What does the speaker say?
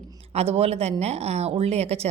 അതുപോലെ തന്നെ ഉള്ളിയൊക്കെ.